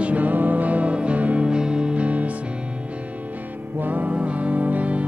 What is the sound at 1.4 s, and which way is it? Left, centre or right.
Music, right.